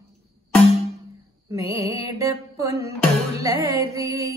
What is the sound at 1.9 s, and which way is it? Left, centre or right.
Mantra, centre.